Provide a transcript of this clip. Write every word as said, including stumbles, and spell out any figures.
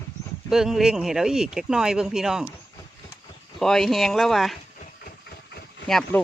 เบิ่งเร่งให้เราอีกจักหน่อยเบิ่งพี่น้อง คอยแหงแล้วว่ะ หยับลง